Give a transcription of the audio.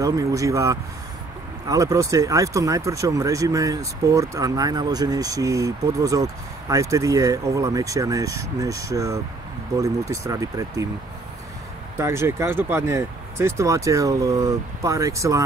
Veľmi užíva. Ale proste aj v tom najtvrdšom režime sport a najnaloženejší podvozok, aj vtedy je oveľa mäkšia, než boli Multistrady predtým. Takže každopádne cestovateľ par excellence.